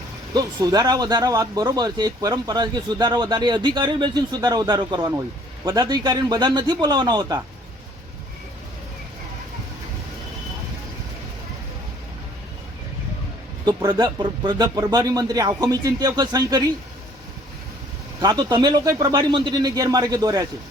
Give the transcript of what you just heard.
તો સુધારા વધારા વાત બરોબર છે, એક પરંપરા છે કે સુધારા વધારે અધિકારીઓ બેસીને સુધારા વધારો કરવાનો હોય, પદાધિકારીને બધા નથી બોલાવવાના હોતા. તો પ્રભારી મંત્રી આંખો મીચીને તે વખત સહી કરી, કાં તો તમે લોકોએ પ્રભારી મંત્રીને ગેરમાર્ગે દોર્યા છે.